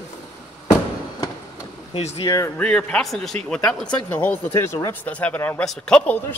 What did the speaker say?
Here's the rear passenger seat. What that looks like, no holes, no tears, no rips. Does have an armrest with cup holders.